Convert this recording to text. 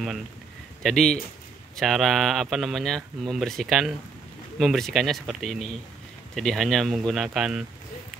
Jadi cara apa namanya membersihkannya seperti ini. Jadi hanya menggunakan